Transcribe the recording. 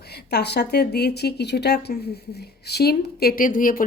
তার সাথে দিয়েছি কিছুটা শিম কেটে ধুয়ে।